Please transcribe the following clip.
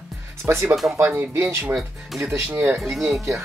Спасибо компании Benchmade, или точнее линейке.